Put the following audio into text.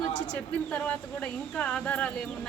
వచ్చి చెప్పిన తర్వాత కూడా ఇంకా ఆధారాలు ఏమున్నాయి?